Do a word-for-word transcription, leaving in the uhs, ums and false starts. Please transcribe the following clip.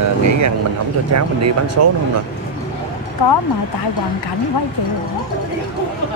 Nghĩ rằng mình không cho cháu mình đi bán số đúng không ạ? Có mà tại hoàn cảnh phải chịu.